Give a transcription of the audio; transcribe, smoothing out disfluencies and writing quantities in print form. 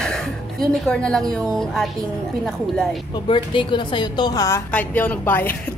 Unicorn na lang yung ating pinakulay. Pa-birthday ko na sa'yo to ha, kahit di ako nagbayad.